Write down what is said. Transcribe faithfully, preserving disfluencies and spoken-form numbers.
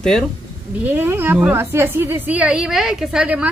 Bien, ah, pero así, así decía ahí, ve, que sale más.